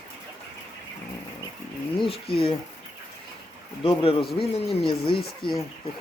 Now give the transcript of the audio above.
Ніжки добре розвинені, м'язисті.